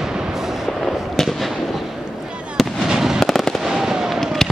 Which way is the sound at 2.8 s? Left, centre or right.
Centre.